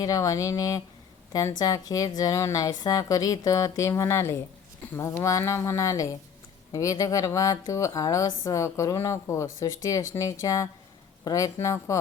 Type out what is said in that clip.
वाणीने त्यांचा खेद जणू नाहीसा करीत ते म्हणाले. भगवान म्हणाले, वेदगर्भा, तू आळस करू नको. सृष्टिरचनेचा प्रयत्न कर.